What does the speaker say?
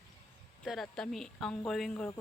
तर आता मी आंघोळ विंघोळ.